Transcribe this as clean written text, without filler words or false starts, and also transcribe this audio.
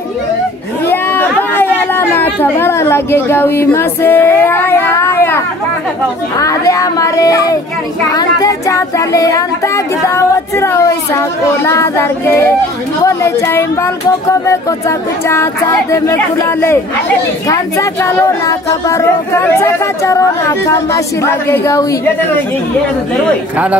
Ya bayala na tabara lage gawi mase aya aya. Ade amare ante chatale anta gida wotsira oisa kola darge kone chaimbal kokome kotsa kucha deme kulale kansa kalona kabaro kansa kacharona kamashi lage gawi.